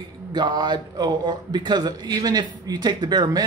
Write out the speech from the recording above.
God, or because even if you take the bare